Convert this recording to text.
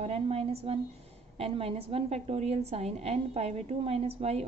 N minus 1 n minus 1 factorial sine n pi by 2 minus y।